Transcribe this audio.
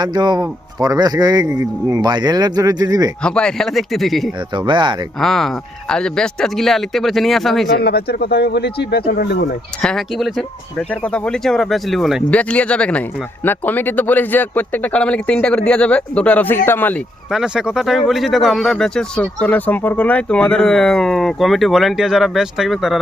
তো প্রবেশ করে বাইরে তো রইতে দিবে। হ্যাঁ, বাইরে হেলা দেখতে দিবি। তবে আর হ্যাঁ, আর যে বেস্ট টাচ গিলা লিখতে বলেছে, নিয়ে আসা হয়েছে? না, ব্যাচের কথা আমি বলেছি, ব্যাচ আমরা লিবো নাই। হ্যাঁ, কি বলেছেন? ব্যাচের কথা বলেছি, আমরা ব্যাচ লিবো নাই। বেচ লিয়ে যাবে নাই? না। না, কমিটি তো বলেছে যে প্রত্যেকটা কাড়া মালিক তিনটা করে দেওয়া যাবে, দুটা রসিকটা মালিক। না না, সে কথাটা আমি বলেছি, দেখো আমরা ব্যাচের কোনো সম্পর্ক নাই, তোমাদের কমিটি ভলেন্টিয়ার যারা ব্যাচ থাকবে তারা।